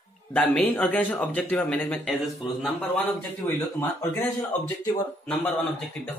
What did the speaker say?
The main organization objective of management as follows. Number one objective হইলো তোমার organisation objective, number one objective দেখো।